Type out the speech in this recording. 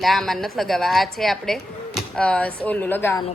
એટલે આમાં નથી લગાવવા. આ છે આપણે ઓલું લગાવવાનું.